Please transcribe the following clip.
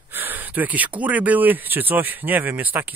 Tu jakieś kury były, czy coś, nie wiem, jest taki